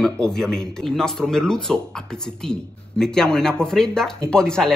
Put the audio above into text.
Ovviamente. Il nostro merluzzo a pezzettini. Mettiamolo in acqua fredda, un po' di sale.